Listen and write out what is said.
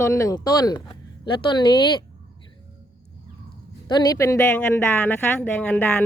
นหนึ่งต้น และต้นนี้ เป็นแดงอันดานะคะ แดงอันดา